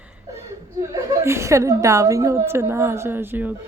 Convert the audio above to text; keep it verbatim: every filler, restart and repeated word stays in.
এখানে ডাবিং হচ্ছে না হাসাহাসি হচ্ছে।